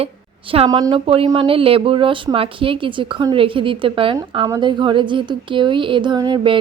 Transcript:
সামান্য পরিমাণে লেবুর রস মাখিয়ে কিছুক্ষণ রেখে দিতে পারেন। আমাদের ঘরে যেহেতু কেউই এ ধরনের।